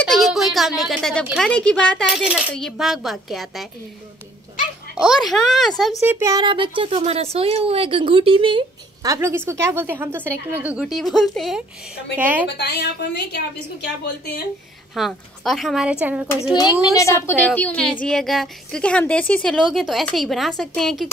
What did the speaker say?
तो ये कोई काम नहीं करता, जब खाने की बात आ जाए ना तो ये भाग भाग के आता है। और हाँ, सबसे प्यारा बच्चा तो हमारा सोया हुआ है गंगूटी में। आप लोग इसको क्या बोलते हैं? हम तो सराइकी में गंगूटी बोलते हैं। कमेंट करके बताएं आप हमें कि आप इसको क्या बोलते हैं। हाँ, और हमारे चैनल को जरूर आपको देती हूँ मैं। कीजिएगा, क्योंकि हम देसी से लोग हैं तो ऐसे ही बना सकते हैं, क्योंकि।